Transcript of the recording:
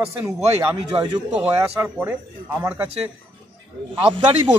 উভয় আমি জয়যুক্ত হয়ে আসার পরে আমার কাছে আবদারি।